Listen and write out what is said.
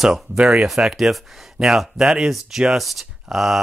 So very effective. Now that is just